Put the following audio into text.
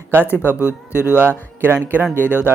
Gossip ಹಬ್ಬುತ್ತಿರುವ Kiran. Kiran Jayadev.